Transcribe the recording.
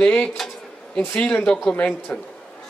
Belegt in vielen Dokumenten.